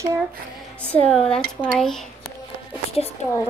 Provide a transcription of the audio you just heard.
Chair, so that's why it's just a